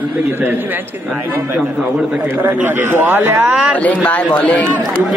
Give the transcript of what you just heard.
आनंद घेत आहेत. आमचा आवडता खेळ म्हणजे क्रिकेट. बॉल यार. Bowling bye bowling.